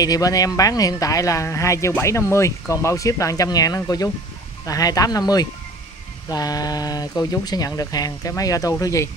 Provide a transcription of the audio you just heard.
Thì bên em bán hiện tại là 2.750.000, còn bao ship là 100.000 đó cô chú, là 2850 là cô chú sẽ nhận được hàng cái máy gato thứ gì.